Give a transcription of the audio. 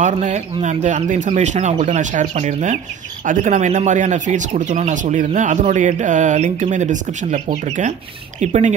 மாறின அந்த இன்ஃபர்மேஷனை நான் உங்கள்கிட்ட நான் ஷேர் பண்ணியிருந்தேன். அதுக்கு நம்ம என்ன மாதிரியான ஃபீட்ஸ் கொடுத்தோம்னு நான் சொல்லியிருந்தேன். அதனுடைய லிங்க்குமே இந்த டிஸ்கிரிப்ஷனில் போட்டிருக்கேன். இப்போ நீங்கள்